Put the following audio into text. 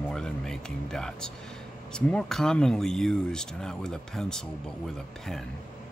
More than making dots. It's more commonly used not with a pencil but with a pen.